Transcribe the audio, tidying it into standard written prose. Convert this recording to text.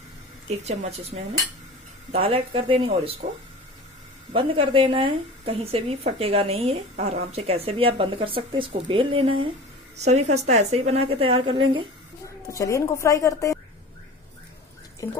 1 चम्मच इसमें हमें दाल ऐड कर देनी और इसको बंद कर देना है। कहीं से भी फटेगा नहीं है, आराम से कैसे भी आप बंद कर सकते हैं। इसको बेल लेना है। सभी खस्ता ऐसे ही बना के तैयार कर लेंगे। तो चलिए इनको फ्राई करते हैं। इनको।